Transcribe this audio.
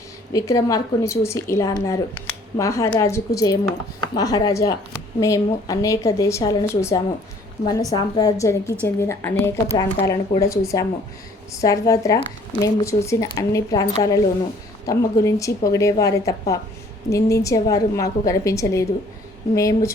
విక్రమార్కుని చూసి ఇలా అన్నారు. మహారాజుకు జయము! మహారాజా! మేము అనేక దేశాలను చూశాము. మన సామ్రాజ్యానికి చెందిన అనేక ప్రాంతాలను కూడా చూశాము. సర్వత్రా మేము చూసిన అన్ని ప్రాంతాలలోనూ తమ గురించి పొగిడేవారే తప్ప నిందించేవారు మాకు కనిపించలేదు. మేము.